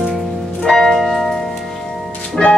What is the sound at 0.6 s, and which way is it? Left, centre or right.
Church bell, centre.